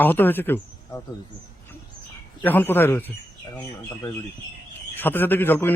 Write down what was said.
আহত হয়েছে কেউ? আহত হয়েছে। এখন কোথায় রয়েছে? এখন জলপাইগুড়ি। সাথে সাথে কি জলপাইগুড়ি?